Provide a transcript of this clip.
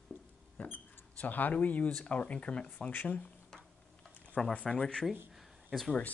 Yeah. So how do we use our increment function from our Fenwick tree? It's very